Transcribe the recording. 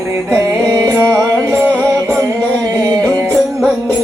കല്യാണ പന്തലിലും ചെന്നങ്ങ്.